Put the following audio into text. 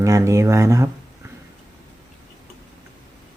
งาน DIY นะครับ